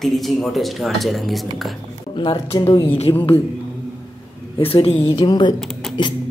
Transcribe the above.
തിരിച്ച് ഇങ്ങോട്ട് വെച്ചിട്ട് കാണിച്ചു തരാം ഗൈസ്. നിങ്ങൾക്ക് നിറച്ചെന്തോ ഇരുമ്പ് ഗൈസ്, ഒരു ഇരുമ്പ്.